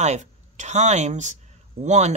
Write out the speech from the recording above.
Times 1